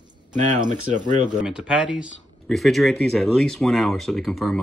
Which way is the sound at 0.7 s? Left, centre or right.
Right.